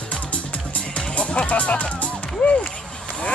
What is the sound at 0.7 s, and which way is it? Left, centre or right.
Music, left.